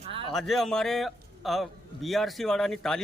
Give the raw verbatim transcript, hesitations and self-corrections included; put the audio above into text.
આજે અમારે બીઆરસી વાળાની તાલીમ.